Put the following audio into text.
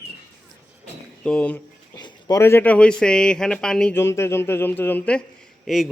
তো পরে যেটা হয়েছে, এখানে পানি জমতে জমতে জমতে জমতে এই।